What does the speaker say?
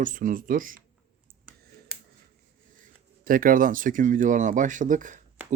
Biliyorsunuzdur. Tekrardan söküm videolarına başladık.